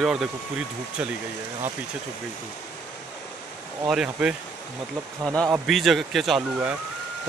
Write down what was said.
और देखो पूरी धूप चली गई है, यहाँ पीछे चुप गई धूप। और यहाँ पे मतलब खाना अब भी जगह के चालू हुआ है। तो।